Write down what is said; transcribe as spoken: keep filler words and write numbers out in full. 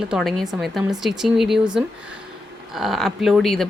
തുടങ്ങിയ സമയത്ത് നമ്മൾ സ്റ്റിച്ചിങ് വീഡിയോസും അപ്ലോഡ് ചെയ്ത.